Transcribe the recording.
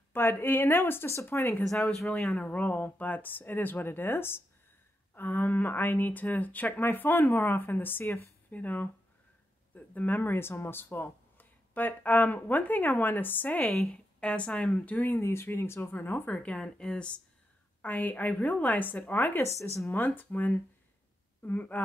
And that was disappointing because I was really on a roll, but it is what it is. I need to check my phone more often to see if, you know, the memory is almost full. But one thing I want to say as I'm doing these readings over and over again is I realize that August is a month when